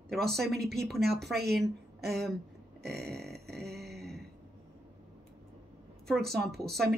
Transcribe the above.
There are so many people now praying, for example, so many.